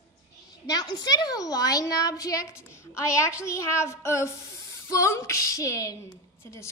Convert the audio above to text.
Now, instead of a line object, I actually have a function to describe.